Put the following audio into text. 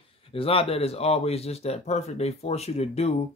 It's not that it's always just that perfect. They force you to do.